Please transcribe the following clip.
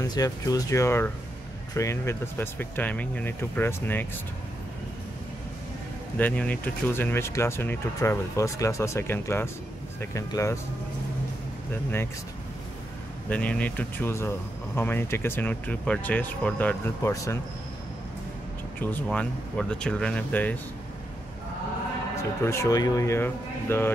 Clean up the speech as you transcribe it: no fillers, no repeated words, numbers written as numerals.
Once you have chosen your train with the specific timing, you need to press next. Then you need to choose in which class you need to travel, first class or second class. Second class. Then next. Then you need to choose how many tickets you need to purchase for the adult person. So choose one for the children if there is. So it will show you here the